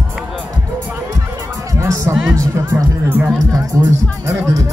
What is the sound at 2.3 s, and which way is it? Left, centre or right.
Speech, right.